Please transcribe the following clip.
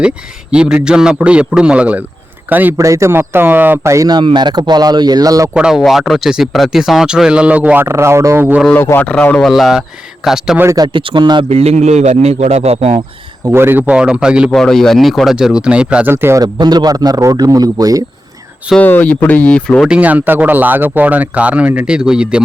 ఈ బ్రిడ్జ్ ఉన్నప్పుడు ఎప్పుడూ ములగలేదు. కానీ ఇప్పుడైతే మొత్తం పైన మెరక పొలాలు, ఇళ్లల్లో కూడా వాటర్ వచ్చేసి ప్రతి సంవత్సరం ఇళ్లల్లోకి వాటర్ రావడం, ఊర్లలోకి వాటర్ రావడం వల్ల కష్టపడి కట్టించుకున్న బిల్డింగ్లు ఇవన్నీ కూడా పాపం ఒరిగిపోవడం, పగిలిపోవడం ఇవన్నీ కూడా జరుగుతున్నాయి. ప్రజలు తీవ్ర ఇబ్బందులు పడుతున్నారు, రోడ్లు మునిగిపోయి. సో ఇప్పుడు ఈ ఫ్లోటింగ్ అంతా కూడా లాగపోవడానికి కారణం ఏంటంటే ఇదిగో ఈ.